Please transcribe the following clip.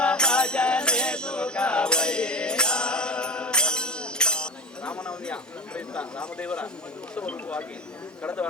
ಭಜನೆ ಸುಖವಯ್ಯ. ರಾಮನವಮಿಯ ಪ್ರಯುಕ್ತ ರಾಮದೇವರ ಉತ್ಸವ ರೂಪವಾಗಿ ಕಳೆದ.